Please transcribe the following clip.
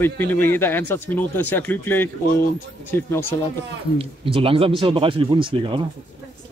Ich bin über jede Einsatzminute sehr glücklich und es hilft mir auch sehr weiter. Und so langsam bist du aber bereit für die Bundesliga, oder?